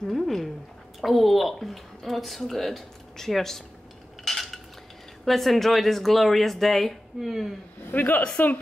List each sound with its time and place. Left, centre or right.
0.1 s speech: centre
4.2 s cutlery: centre
5.2 s speech: centre
7.2 s speech: centre
7.9 s a man's voice: left